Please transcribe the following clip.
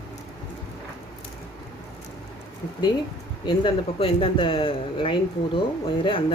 இப்படி எந்தெந்த பக்கம் எந்தெந்த லைன் போதோ ஒயரு அந்த.